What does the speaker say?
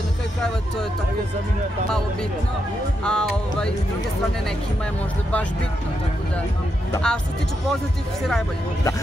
Na kraju krajeva to je tako malo bitno, a s druge strane nekima je možda baš bitno, tako da. A što se tiče poznatih, sve najbolje. Da.